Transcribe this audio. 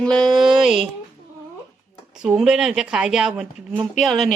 เลย สูงด้วยนะจะขายาวเหมือนนมเปรี้ยวแล้วเนี่ย